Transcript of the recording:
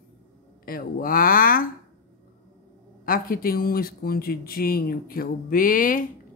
É o A. Aqui tem um escondidinho, que é o B.